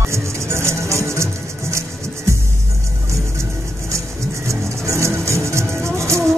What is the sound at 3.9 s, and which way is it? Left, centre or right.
Music, right.